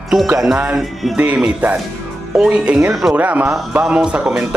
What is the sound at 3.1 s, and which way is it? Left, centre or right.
Speech, right.